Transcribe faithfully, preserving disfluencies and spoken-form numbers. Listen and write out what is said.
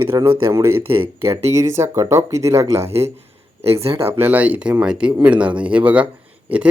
मित्रांनो, त्यामुळे इथे कॅटेगरीचा कट ऑफ किती लागला हे एक्झॅक्ट आपल्याला इथे माहिती मिळणार नाही. हे बघा, येथे.